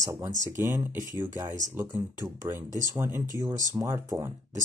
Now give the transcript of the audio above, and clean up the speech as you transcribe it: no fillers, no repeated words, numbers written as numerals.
So once again, if you guys looking to bring this one into your smartphone, this